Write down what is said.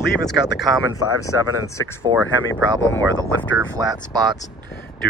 Believe it's got the common 5.7 and 6.4 Hemi problem where the lifter flat spots due